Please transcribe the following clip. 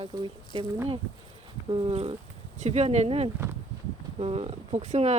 있기 때문에 주변에는 복숭아.